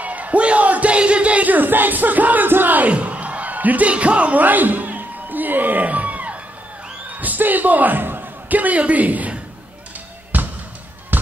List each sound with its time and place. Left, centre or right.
0.0 s speech: right
7.1 s a sound: right
10.3 s basketball bounce: right